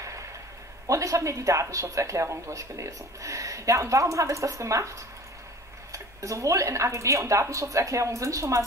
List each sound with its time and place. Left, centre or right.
0.8 s speech: right